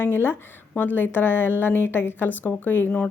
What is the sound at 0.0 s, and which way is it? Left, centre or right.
A woman's voice, left.